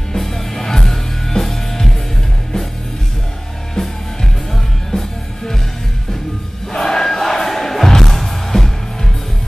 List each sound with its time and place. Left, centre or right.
0.1 s music: centre
4.2 s music: centre
6.7 s crowd: centre
7.2 s music: centre